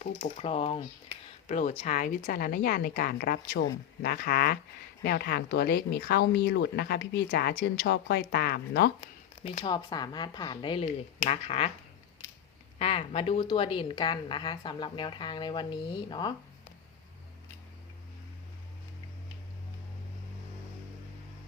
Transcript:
ผู้ปกครอง โปรดใช้วิจารณญาณในการรับชมนะคะ แนวทางตัวเลขมีเข้ามีหลุดนะคะ พี่ๆจ๋าชื่นชอบค่อยตามเนาะไม่ชอบสามารถผ่านได้เลยนะคะ มาดูตัวเด่นกันนะคะสำหรับแนวทางในวันนี้เนาะ